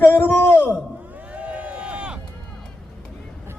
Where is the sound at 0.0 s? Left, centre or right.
Left.